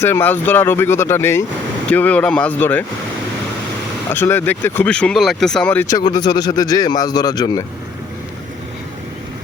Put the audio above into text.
মাছ ধরার অভিজ্ঞতাটা নেই, কীভাবে ওরা মাছ ধরে। আসলে দেখতে খুবই সুন্দর লাগতেছে, আমার ইচ্ছা করতেছে ওদের সাথে যেয়ে মাছ ধরার জন্যে।